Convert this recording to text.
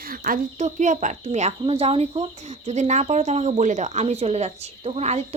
আদিত্য, কী ব্যাপার, তুমি এখনও যাওনি খো? যদি না পারো তো আমাকে বলে দাও, আমি চলে যাচ্ছি। তখন আদিত্য।